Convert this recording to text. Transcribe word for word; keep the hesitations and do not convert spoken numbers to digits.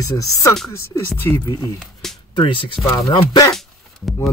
And suckers, it's T B E three six five, and I'm back.